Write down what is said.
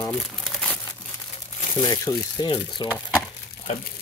Can actually stand. So I